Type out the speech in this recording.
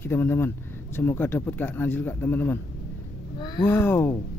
Teman-teman, semoga dapat Kak Nazil Kak teman-teman. Wow.